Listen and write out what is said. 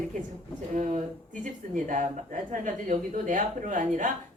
이렇게 뒤집습니다. 마찬가지로 여기도 내 앞으로 아니라.